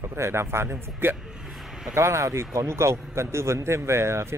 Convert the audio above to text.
Và có thể đàm phán thêm phụ kiện. Và các bác nào thì có nhu cầu cần tư vấn thêm về phiên